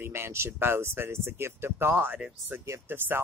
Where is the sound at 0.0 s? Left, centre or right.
Right.